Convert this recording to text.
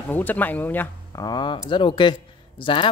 Và hút rất mạnh luôn nhá. Đó, rất ok. Giá.